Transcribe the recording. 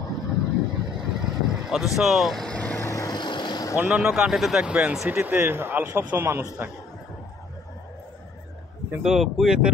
অথচ অন্যান্য কান্ট্রিতে দেখবেন সিটিতে সবসময় মানুষ থাকে, কিন্তু কুয়েতের।